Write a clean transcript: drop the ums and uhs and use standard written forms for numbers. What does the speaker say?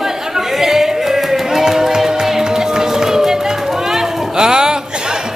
Aha.